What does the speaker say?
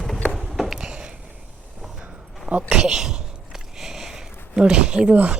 Okay, ನೋಡಿ ಇದು.